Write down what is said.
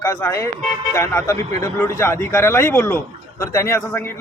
विकास आहे. आता मी PWDच्या अधिकाऱ्यालाही बोललो तर त्यांनी असं सांगितलं.